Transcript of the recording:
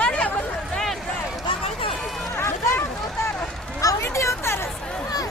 આ વિડીયો ઉતારે.